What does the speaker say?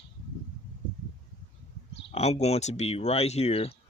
I'm going to be right here.